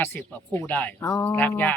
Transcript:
50กว่าคู่ได้ อ๋อ รากหญ้า